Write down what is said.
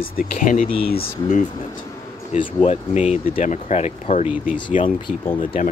The Kennedys movement is what made the Democratic Party, these young people in the